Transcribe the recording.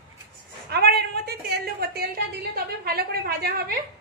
আবার এর মধ্যে তেল দেবো, তেলটা দিলে তবে ভালো করে ভাজা হবে।